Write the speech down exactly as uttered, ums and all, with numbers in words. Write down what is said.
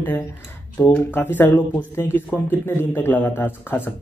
है। तो काफ़ी सारे लोग पूछते हैं कि इसको हम कितने दिन तक लगातार खा सकते हैं।